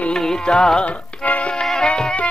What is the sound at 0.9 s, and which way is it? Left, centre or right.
Music, left.